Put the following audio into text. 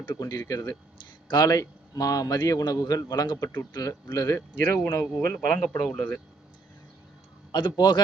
கொண்டிருக்கிறது. காலை மதிய உணவுகள் வழங்கப்பட்டு உள்ளது. இரவு உணவுகள் வழங்கப்பட உள்ளது. அதுபோக.